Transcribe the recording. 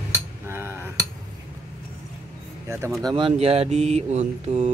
Nah ya teman-teman, jadi untuk